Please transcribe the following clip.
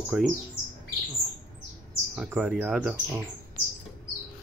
Aí. A clareada, ó.